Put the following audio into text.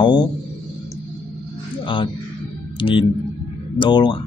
nghìn đô đúng không ạ?